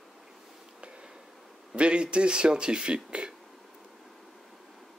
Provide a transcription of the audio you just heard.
Vérité scientifique.